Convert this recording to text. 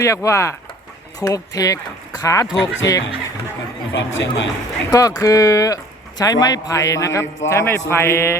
รียกว่า โถกเถกขาโถกเถก From เชียงใหม่ ก็คือใช้ไม้ไผ่นะครับ ใช้ไม้ไผ่